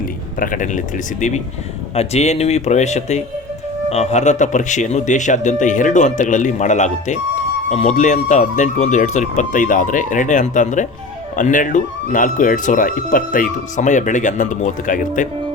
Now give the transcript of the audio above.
ಇಲ್ಲಿ ಪ್ರಕಟಣೆಯಲ್ಲಿ ತಿಳಿಸಿದ್ದೀವಿ. JNV ಪ್ರವೇಶತೆ ಅರ್ಹತಾ ಪರೀಕ್ಷೆಯನ್ನು ದೇಶಾದ್ಯಂತ ಎರಡು ಹಂತಗಳಲ್ಲಿ ಮಾಡಲಾಗುತ್ತೆ. ಮೊದಲನೇ ಹಂತ 18-1-2025 ಆದರೆ, ಎರಡನೇ ಹಂತ ಅಂದರೆ 12-4-2025, ಸಮಯ ಬೆಳಗ್ಗೆ 11:30ಕ್ಕಾಗಿರುತ್ತೆ.